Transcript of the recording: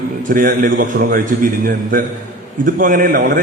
ചെറിയ ലഘുഭക്ഷണം കഴിച്ച് പിരിഞ്ഞ് ഇതിപ്പോ അങ്ങനെയല്ല, വളരെ.